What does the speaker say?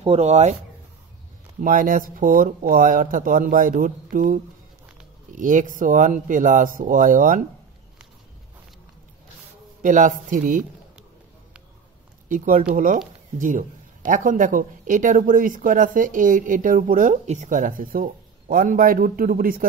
Four y minus four y, অর্থাৎ one by root two x one plus y one plus three equal to হলো zero. এখন দেখো, এটার উপরেও square আছে, এটার উপরেও স্কোয়ার আছে। So one by root টুর উপর স্কোয়ার।